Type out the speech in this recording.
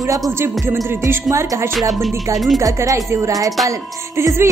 पहुंचे मुख्यमंत्री नीतीश कुमार, कहा शराबबंदी कानून का कड़ाई से हो रहा है पालन। तेजस्वी।